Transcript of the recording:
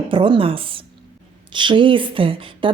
Про нас. Чисте та